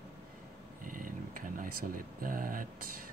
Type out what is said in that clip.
And we can isolate that.